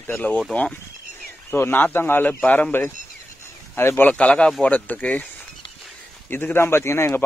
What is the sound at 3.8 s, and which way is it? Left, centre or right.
Speech, left.